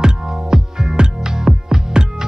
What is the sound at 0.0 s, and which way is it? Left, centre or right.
Music, centre.